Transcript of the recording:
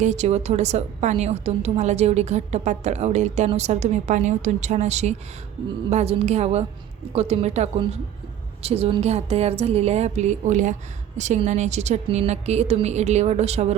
घ्यायची व थोडंसं पाणी ओतून तुम्हाला जेवढी घट्ट पातळ आवडेल त्यानुसार तुम्ही पाणी ओतून छान अशी भाजून घ्यावं. कोथिंबीर टाकून शिजवून घ्या. तयार झालेली आहे आपली ओल्या शेंगदाण्याची चटणी. नक्की तुम्ही इडली व डोशाबरोबर.